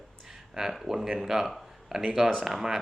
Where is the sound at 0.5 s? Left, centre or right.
Centre.